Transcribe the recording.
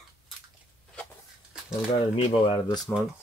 And we got an amiibo out of this month.